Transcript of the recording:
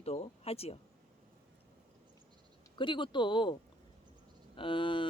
하지요. 그리고 또